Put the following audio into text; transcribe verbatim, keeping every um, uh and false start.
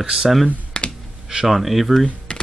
Semin, Sean Avery.